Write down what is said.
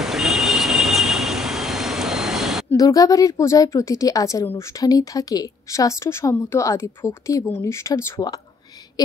দুর্গাবাড়ির পূজায় প্রতিটি আচার অনুষ্ঠানেই থাকে শাস্ত্রসম্মত আদি ভক্তি এবং নিষ্ঠার ছোঁয়া।